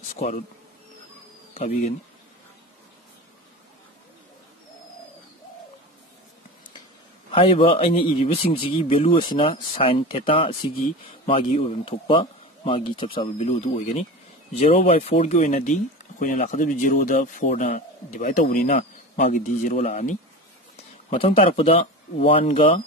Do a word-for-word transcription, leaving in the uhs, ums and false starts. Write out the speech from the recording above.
Square root ꯀꯥꯕꯤꯒꯅꯤ। ꯍꯥꯏꯔꯤꯕ ꯑꯩꯅ ꯏꯔꯤꯕꯁꯤꯡꯁꯤꯒꯤ ꯚꯦꯂꯨ ꯑꯁꯤꯅ ꯁꯥꯏꯟ ꯊꯦꯇꯥ ꯑꯁꯤꯒꯤ ꯃꯥꯒꯤ ꯑꯣꯏꯐꯝ ꯊꯣꯛꯄ ꯃꯥꯒꯤ ꯆꯞ ꯆꯥꯕ ꯚꯦꯂꯨ ꯑꯗꯨ ꯑꯣꯏꯒꯅꯤ। ꯖꯦꯔꯣ ꯕꯥꯏ ꯐꯣꯔꯒꯤ ꯑꯣꯏꯅꯗꯤ ꯑꯩꯈꯣꯏꯅ ꯂꯥꯛꯀꯗꯕ ꯖꯦꯔꯣꯗ ꯐꯣꯔꯅ ꯗꯤꯚꯥꯏꯠ ꯇꯧꯕꯅꯤꯅ ꯃꯥꯒꯤꯗꯤ ꯖꯦꯔꯣ ꯂꯥꯛꯑꯅꯤ। ꯃꯊꯪ ꯇꯥꯔꯛꯄꯗ ꯋꯥꯟꯒ।